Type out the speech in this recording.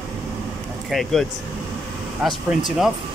Okay, good. That's printing off.